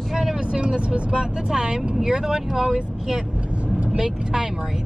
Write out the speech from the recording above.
Kind of assumed this was about the time. You're the one who always can't make time right.